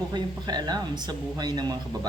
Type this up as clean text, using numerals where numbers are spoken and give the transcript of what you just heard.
Po kayong pakialam sa buhay ng mga kababayan.